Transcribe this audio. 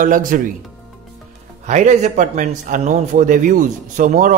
Luxury. High-rise apartments are known for their views, so more